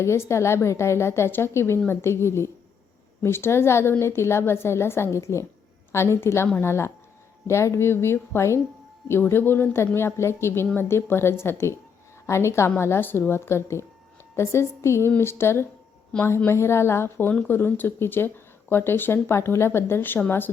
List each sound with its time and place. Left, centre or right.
0.0 s a woman's voice: left
9.3 s a woman's voice: left
17.5 s speech: left